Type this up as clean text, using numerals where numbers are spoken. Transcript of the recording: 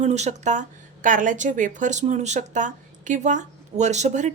म्हणू शकता, कारल्याचे वेफर्स म्हणू शकता किंवा वर्षभर.